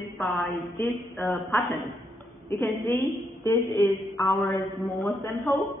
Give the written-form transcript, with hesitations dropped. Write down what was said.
By this pattern. You can see this is our small sample.